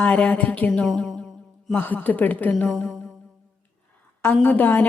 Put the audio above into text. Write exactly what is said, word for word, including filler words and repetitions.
ആരാധിക്കുന്നു, മഹത്വപ്പെടുത്തുന്നു. അങ്ങ് ദാന.